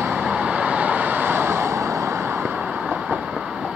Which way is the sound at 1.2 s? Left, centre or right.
Right.